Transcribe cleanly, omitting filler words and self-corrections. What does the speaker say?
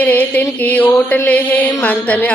तिनकी ओट लेहु। मन तन।